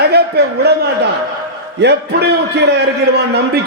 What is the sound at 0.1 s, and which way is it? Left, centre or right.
A man's voice, right.